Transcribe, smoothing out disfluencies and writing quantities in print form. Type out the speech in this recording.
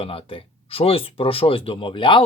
Щось про щось домовлялися.